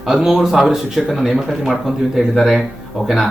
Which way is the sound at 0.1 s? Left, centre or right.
Centre.